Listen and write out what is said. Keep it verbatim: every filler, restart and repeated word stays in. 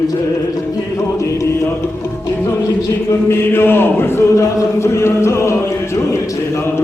증기소지미약 인성심신근미묘 불수자성수연성 일중일체다.